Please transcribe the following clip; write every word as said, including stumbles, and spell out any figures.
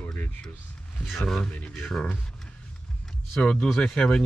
Shortage. There's not Sure, that many vehicles. Sure. So do they have any